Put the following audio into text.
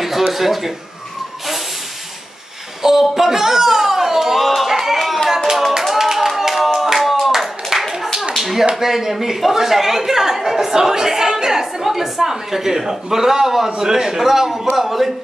Svoje svečke. Opa, bravo! Jebenje Miha. Bomo še enkrat! Bomo še enkrat! Se mogle same. Čakaj, bravo, Anton, ne, bravo, bravo, lej.